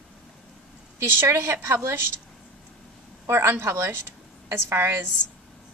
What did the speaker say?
Be sure to hit published or unpublished as far as